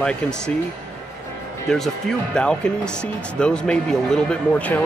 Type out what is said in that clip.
I can see. There's a few balcony seats. Those may be a little bit more challenging.